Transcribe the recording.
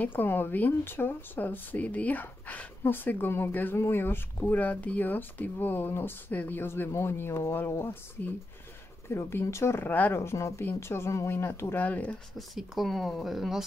Como pinchos así, tío. No sé, como que es muy oscura, tío. Es tipo, no sé, dios demonio o algo así. Pero pinchos raros, no pinchos muy naturales. Así como, no.